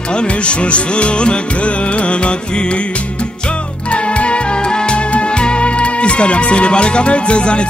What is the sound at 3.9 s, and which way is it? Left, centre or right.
Music, left.